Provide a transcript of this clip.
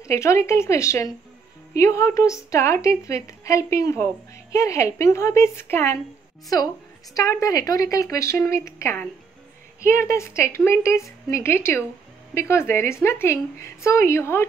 Rhetorical question. You have to start it with helping verb. Here helping verb is can. So start the rhetorical question with can. Here the statement is negative because there is nothing. So you have